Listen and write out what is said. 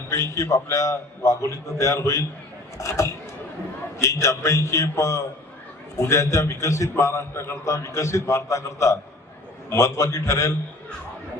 Championship आपल्या वाघोलीतनं तयार होईल. ही चॅम्पियनशिप उद्याच्या विकसित महाराष्ट्राकरता, विकसित भारताकरता महत्वाची ठरेल.